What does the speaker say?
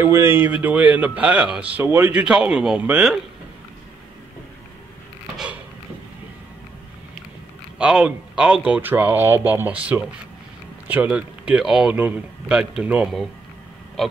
We didn't even do it in the past. So what are you talking about, man? I'll go try all by myself. Try to get all of them back to normal.